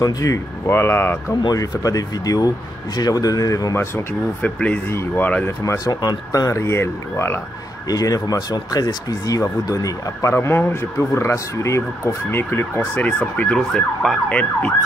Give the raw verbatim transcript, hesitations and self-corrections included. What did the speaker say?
Entendu, voilà, quand moi je fais pas des vidéos, je cherche à vous donner des informations qui vous font plaisir, voilà, des informations en temps réel, voilà. Et j'ai une information très exclusive à vous donner. Apparemment, je peux vous rassurer, vous confirmer que le concert de San Pedro, c'est pas un petit.